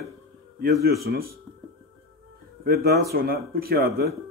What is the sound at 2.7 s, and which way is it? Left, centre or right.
Speech, right.